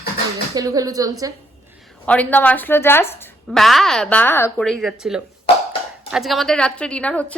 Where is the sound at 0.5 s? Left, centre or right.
Centre.